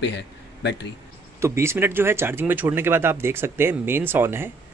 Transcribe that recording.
पे है बैटरी। तो 20 मिनट जो है चार्जिंग में छोड़ने के बाद आप देख सकते हैं मेन्स ऑन है।